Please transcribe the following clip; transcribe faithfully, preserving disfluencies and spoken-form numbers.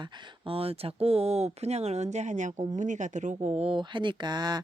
어, 자꾸 분양을 언제 하냐고 문의가 들어오고 하니까.